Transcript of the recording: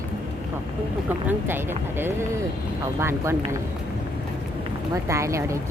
ขอบคุณทุกกำลังใจเด้อค่ะเด้อ เข้าบ้านก่อนบัดนี้ บ่ตายแล้วได้ก